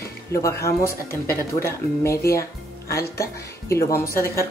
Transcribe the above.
Lo bajamos a temperatura media alta y lo vamos a dejar.